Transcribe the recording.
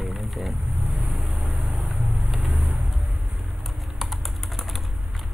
Thì nó sẽ.